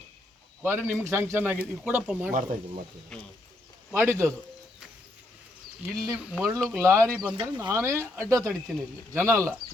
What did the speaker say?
Quarry ನಿಮ್ಗೆ sanction ಆಗಿದೆ, ಇದು ಕೊಡಪ್ಪ ಮಾಡಿ. ಮಾಡ್ತಾ ಇದ್ದೀನಿ, ಮಾಡ್ತಾ ಇದ್ದೀನಿ. ಮಾಡಿದ್ದದು. ಇಲ್ಲಿ ಮರಳು ಲಾರಿ ಬಂದರೆ ನಾನೇ ಅಡ್ಡ ತಡಿತೀನಿ, ಇಲ್ಲಿ ಜನ ಅಲ್ಲ.